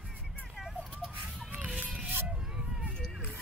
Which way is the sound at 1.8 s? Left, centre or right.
Right.